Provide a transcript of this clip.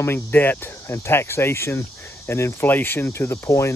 Debt and taxation and inflation to the point.